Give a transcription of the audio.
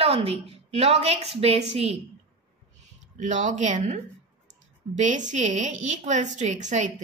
ఉంది. Log x base e, log n base a equals to x అయితే.